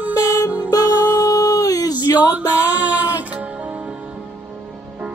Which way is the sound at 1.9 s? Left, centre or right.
Right.